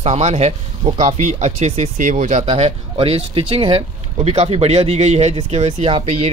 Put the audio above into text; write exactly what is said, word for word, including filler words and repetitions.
सामान है वो काफ़ी अच्छे से सेव हो जाता है। और ये स्टिचिंग है वो भी काफ़ी बढ़िया दी गई है, जिसकी वजह से यहाँ पे ये।